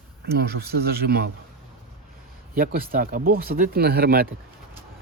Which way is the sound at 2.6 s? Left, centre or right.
Right.